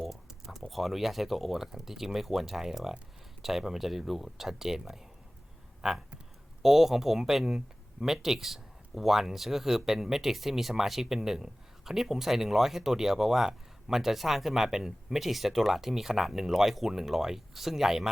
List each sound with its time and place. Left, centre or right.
0.3 s typing: centre
0.7 s speech: centre